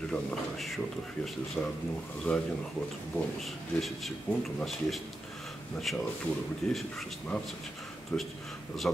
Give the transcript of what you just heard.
Определенных расчетов, если за один ход бонус 10 секунд, у нас есть начало тура в 10, в 16, то есть за